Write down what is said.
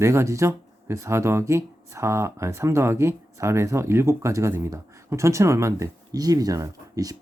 4가지죠? 그래서 4 더하기 4, 아니 3 더하기 4를 해서 7가지가 됩니다. 그럼 전체는 얼마인데? 20이잖아요. 20.